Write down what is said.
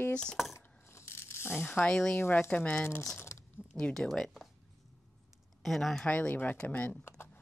I highly recommend you do it. And I highly recommend.